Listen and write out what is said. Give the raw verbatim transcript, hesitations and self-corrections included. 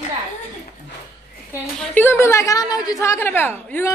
You're gonna be like, I don't know what you're talking about. You're gonna